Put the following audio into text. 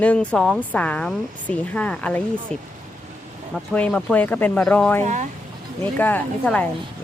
1 2 3 4 5อะไร20มาเพยมาเพยก็เป็น100นี่ก็นี่เท่าไหร่